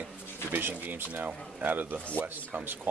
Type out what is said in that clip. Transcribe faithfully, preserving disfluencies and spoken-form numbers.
Division games, and now out of the West comes.